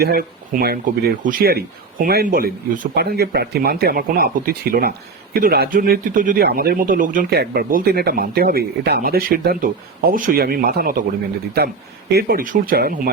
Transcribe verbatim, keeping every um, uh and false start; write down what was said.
বিধায়ক হুমায়ুন কবিরের হুঁশিয়ারি। হুমায়ুন বলেন, ইউসুফ পাঠানকে প্রার্থী মানতে আমার কোনো আপত্তি ছিল না, কিন্তু রাজ্য নেতৃত্ব যদি আমাদের মতো লোকজনকে একবার বলতেন এটা মানতে হবে, এটা আমাদের সিদ্ধান্ত, অবশ্যই আমি মাথা নত করে মেনে দিতাম। এরপরই সুর চড়ান হুমায়ুন।